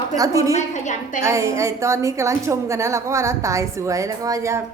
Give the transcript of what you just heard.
เอาทีนี้ ไม่ขยันแต่ง ไอตอนนี้กำลังชมกันนะ เราก็ว่าน้าต่ายสวยแล้วก็ว่าย่า